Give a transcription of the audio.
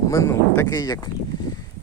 Минув, такий як.